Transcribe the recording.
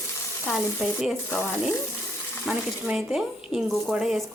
తాలింపు అయితే వేసుకోవాలి. మనకి ఇష్టమైతే ఇంగు కూడా వేసుకో.